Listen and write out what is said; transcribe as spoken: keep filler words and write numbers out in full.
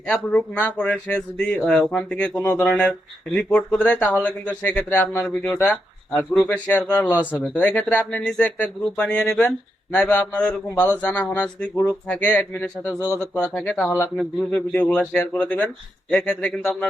Approve না করে সে যদি ওখান থেকে কোনো ধরনের রিপোর্ট করে দেয়, তাহলে কিন্তু সেক্ষেত্রে আপনার ভিডিওটা গ্রুপে শেয়ার করা লস হবে। তো এক্ষেত্রে আপনি নিজে একটা গ্রুপ বানিয়ে নেবেন, নাইবা আপনার এরকম ভালো জানা শোনা যদি গ্রুপ থাকে, অ্যাডমিনের সাথে যোগাযোগ করা থাকে, তাহলে আপনি গ্রুপে ভিডিওগুলো শেয়ার করে দিবেন। এক্ষেত্রে কিন্তু আপনার।